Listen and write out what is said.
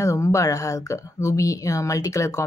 ரொம்ப அழகாக இருக்குது. Ruby multi colour.